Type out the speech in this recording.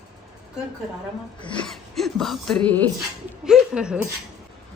कर कर, आरामात कर. बापरे.